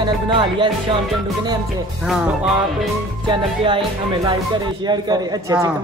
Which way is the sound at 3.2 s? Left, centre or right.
Centre.